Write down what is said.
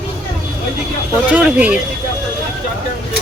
প্রচুর ভিড়।